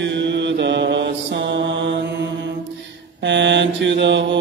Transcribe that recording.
To the Son, and to the